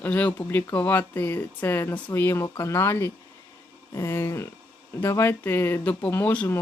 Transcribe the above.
Вже опублікувати це на своєму каналі. Давайте допоможемо.